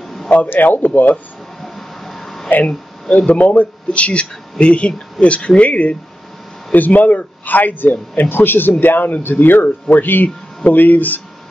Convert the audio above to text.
Of Ialdabaoth, and the moment that he is created, his mother hides him and pushes him down into the earth where he believes